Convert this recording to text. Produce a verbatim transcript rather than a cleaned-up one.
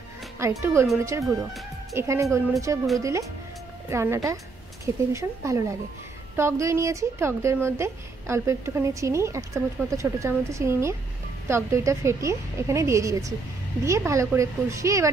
আর একটু গোলমরিচের গুঁড়ো। এখানে গোলমরিচের গুঁড়ো দিলে রান্নাটা খেতে ভীষণ ভালো লাগে। টক দই নিয়েছি, টক দইয়ের মধ্যে অল্প একটুখানি চিনি, এক চামচ মতো ছোটো চামচে চিনি নিয়ে টক দইটা ফেটিয়ে এখানে দিয়ে দিয়েছি। দিয়ে ভালো করে কষিয়ে এবার।